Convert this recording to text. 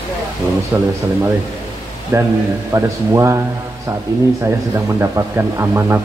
Allahumma sholli wa sallim alaih. Dan pada semua, saat ini saya sedang mendapatkan amanat.